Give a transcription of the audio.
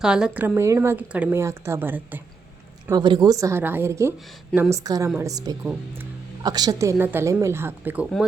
ಕಾಲಕ್ರಮೇಣವಾಗಿ ಕಡಿಮೆ ಆಗ್ತಾ ಬರುತ್ತೆ. ಅವರಿಗೂ ಸಹ ರಾಯರಿಗೆ ನಮಸ್ಕಾರ ಮಾಡಿಸ್ಬೇಕು, ಅಕ್ಷತೆಯನ್ನು ತಲೆ ಮೇಲೆ ಹಾಕಬೇಕು.